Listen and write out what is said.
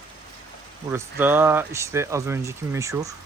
Burası da işte az önceki meşhur.